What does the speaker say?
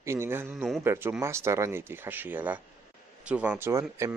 I nihna hnuhnung ber chu master a ni tih kha hria la. Chuvang chuan.